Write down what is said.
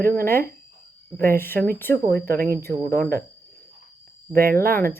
ഇങ്ങനെ വിഷമിച്ചു പോയി തുടങ്ങി ചൂടുകൊണ്ട്. വെള്ളമാണ്.